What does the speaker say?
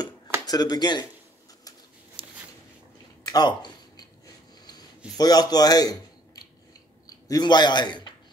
To the beginning. Oh, before y'all start hating, even while y'all hating.